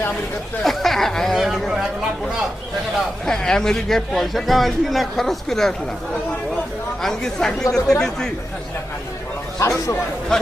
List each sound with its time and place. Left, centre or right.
0.6 s speech: centre
3.2 s speech: centre
7.0 s speech: centre
9.6 s speech: left
10.3 s speech: centre